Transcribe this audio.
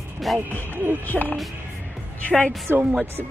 Like, literally tried so much to